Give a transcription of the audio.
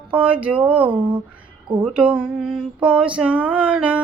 આપજો, કુટુંબ પોષણ.